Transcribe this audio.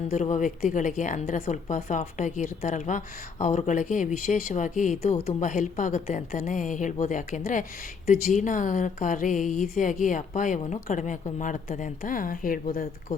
ಹೊಂದಿರುವ ವ್ಯಕ್ತಿಗಳಿಗೆ, ಅಂದರೆ ಸ್ವಲ್ಪ ಸಾಫ್ಟಾಗಿ ಇರ್ತಾರಲ್ವ, ಅವ್ರುಗಳಿಗೆ ವಿಶೇಷವಾಗಿ ಇದು ತುಂಬ ಹೆಲ್ಪ್ ಆಗುತ್ತೆ ಅಂತಲೇ ಹೇಳ್ಬೋದು. ಯಾಕೆಂದರೆ ಇದು ಜೀರ್ಣಕಾರಿ ಈಸಿಯಾಗಿ ಅಪಾಯವನ್ನು ಕಡಿಮೆ ಮಾಡುತ್ತದೆ ಅಂತ ಹೇಳ್ಬೋದು. ಅದಕ್ಕೋಸ್ಕರ.